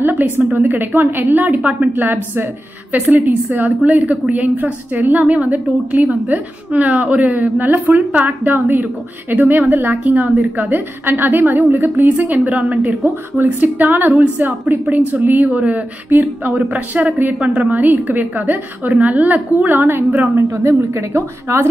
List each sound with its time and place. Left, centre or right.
0.0 s a sound: right
0.4 s a woman's voice: right
20.5 s a woman's voice: right